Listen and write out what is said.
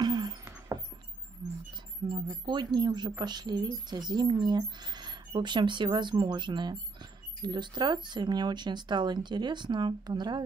Вот, новогодние уже пошли, видите, зимние. В общем, всевозможные иллюстрации. Мне очень стало интересно, понравилось.